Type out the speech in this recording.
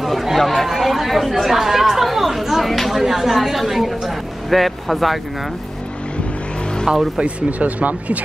Ve pazar günü Avrupa isimli çalışmam. Hiç